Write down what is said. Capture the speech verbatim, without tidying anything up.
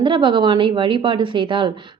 சந்திர பகவானை வழிபாடு செய்தால்.